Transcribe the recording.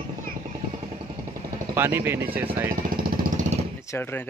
पानी भी है नीचे साइड चढ़ रहे हैं।